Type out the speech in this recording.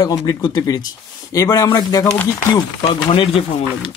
Complete করতে পেরেছি। এবারে আমরা দেখাবো কি কিউব বা ঘনের যে ফর্মুলাগুলো।